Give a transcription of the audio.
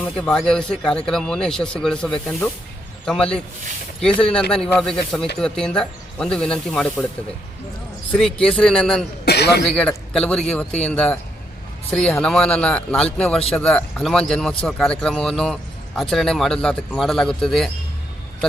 ಭಾಗವಹಿಸಿ ಕಾರ್ಯಕ್ರಮವನ್ನು ಯಶಸ್ವಿಗೊಳಿಸಬೇಕೆಂದು ತಮ್ಮಲ್ಲಿ ಕೇಸರಿ ನಂದನ್ ಯುವ ಬ್ರಿಗೇಡ್ ಸಮಿತಿ ವತಿಯಿಂದ ಒಂದು ವಿನಂತಿ ಮಾಡಿಕೊಳ್ಳುತ್ತದೆ. ಶ್ರೀ ಕೇಸರಿ ನಂದನ್ ಯುವ ಬ್ರಿಗೇಡ್ ಕಲಬುರಗಿ ವತಿಯಿಂದ ಶ್ರೀ ಹನುಮಾನನ 4ನೇ ವರ್ಷದ ಹನುಮಾನ್ ಜನ್ಮೋತ್ಸವ ಕಾರ್ಯಕ್ರಮವನ್ನು ಆಚರಣೆ ಮಾಡಲಾಗುತ್ತದೆ.